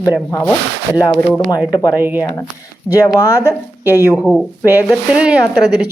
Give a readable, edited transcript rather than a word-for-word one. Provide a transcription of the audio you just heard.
ബ്രഹ്മാവ് എല്ലാവരോടുമായിട്ട് പറയുകയാണ്. ജവാദ് യയുഹു, വേഗത്തിൽ യാത്ര തിരിച്ചു.